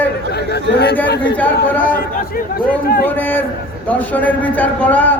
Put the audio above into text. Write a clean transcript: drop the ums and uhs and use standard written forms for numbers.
খুনিদের বিচার করা, গুম খুনের ধর্ষণের বিচার করা।